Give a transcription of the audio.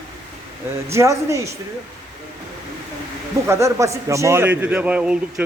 Cihazı değiştiriyor. Bu kadar basit bir Ya maliyeti şey yapıyor yani. de bayağı oldukça.